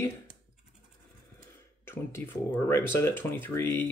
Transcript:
24, right beside that 23.